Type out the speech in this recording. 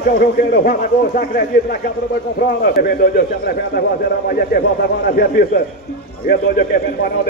João Junqueiro, vai Lagoas, acredita na capa do boi controla. Vem doido, se apresenta, Vozeirão, aí que volta agora, via pista. E doido que vem Mourão.